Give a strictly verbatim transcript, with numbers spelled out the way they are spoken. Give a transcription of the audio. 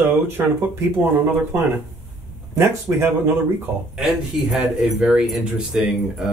Trying to put people on another planet. Next, we have another recall. And he had a very interesting. Uh,